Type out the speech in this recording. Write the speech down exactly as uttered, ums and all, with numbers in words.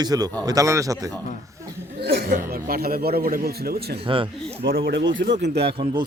হয়েছিল ওই দালালের সাথে। আবার পাঠাবে বড় বড় বলছিল, বুঝছেন? হ্যাঁ। বড় বড় বলছিল, কিন্তু এখন বলছে।